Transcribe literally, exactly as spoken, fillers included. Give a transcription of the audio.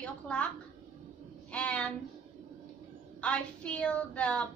O'clock, and I feel the